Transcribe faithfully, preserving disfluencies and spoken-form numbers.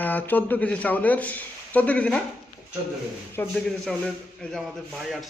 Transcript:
চোদ্দো কেজি চাউলের, চোদ্দো কেজি না, চোদ্দ কেজি। চোদ্দো কেজি চাউলের এই যে আমাদের ভাই আসছে।